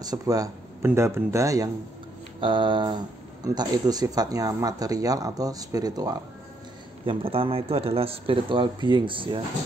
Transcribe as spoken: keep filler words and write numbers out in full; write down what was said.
Sebuah benda-benda yang uh, entah itu sifatnya material atau spiritual. Yang pertama itu adalah spiritual beings ya.